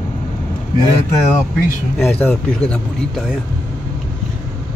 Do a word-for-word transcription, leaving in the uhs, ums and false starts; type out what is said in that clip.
Mira, esta de dos pisos. Mira, esta dos pisos que tan bonita, vea.